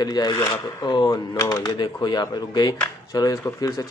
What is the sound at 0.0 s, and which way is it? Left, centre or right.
Speech, left.